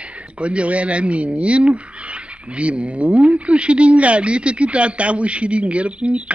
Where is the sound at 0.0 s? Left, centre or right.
Right.